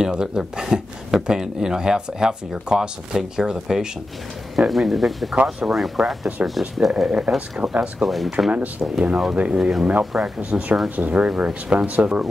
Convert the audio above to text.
You know, they're paying, you know, half of your cost of taking care of the patient. I mean, the cost of running a practice are just escalating tremendously. You know, the malpractice insurance is very, very expensive.